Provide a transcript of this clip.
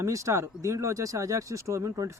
Amistar దీంట్లో వచ్చేసి azoxystrobin 25